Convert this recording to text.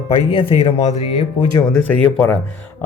பையன் செய்கிற மாதிரியே பூஜை வந்து செய்ய போகிறேன்.